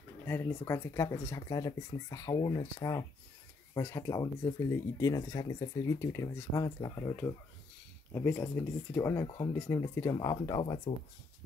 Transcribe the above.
Leider nicht so ganz geklappt. Also ich habe leider ein bisschen verhauen und ja. Aber ich hatte auch nicht so viele Ideen, also ich hatte nicht so viele Videoideen, was ich machen soll. Aber Leute, ihr wisst, also wenn dieses Video online kommt, ich nehme das Video am Abend auf, also.